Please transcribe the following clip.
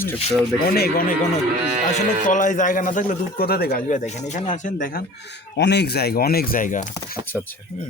অনেক অনেক অনেক। আসলে তলায় জায়গা না থাকলে দুধ কোথা থেকে আসবে? দেখেন এখানে আসেন, দেখান, অনেক জায়গা, অনেক জায়গা। আচ্ছা আচ্ছা।